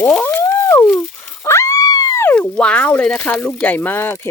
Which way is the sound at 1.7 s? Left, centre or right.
Left.